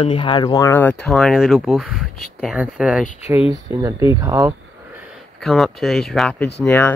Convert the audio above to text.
Only had one other tiny little boof down through those trees in the big hole. Come up to these rapids now.